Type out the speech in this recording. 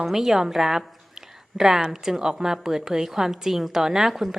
ไม่ยอมรับ รามจึงออกมาเปิดเผยความจริงต่อหน้าคุณ